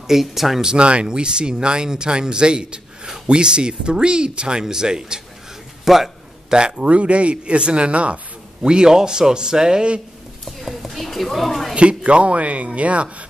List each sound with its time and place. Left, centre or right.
0.0 s a man's voice: centre
0.7 s speech: right
5.9 s speech: centre
6.5 s speech: right
6.9 s speech: right
8.6 s a man's voice: centre
10.4 s speech: centre
11.7 s speech: right